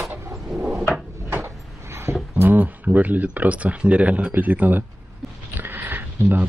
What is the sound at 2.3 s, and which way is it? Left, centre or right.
Speech, right.